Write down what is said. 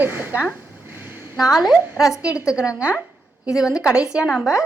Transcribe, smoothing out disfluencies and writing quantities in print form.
எடுத்துருக்கேன். 4 ரஸ்க் எடுத்துக்கிறேங்க. இது வந்து கடைசியாக நம்ம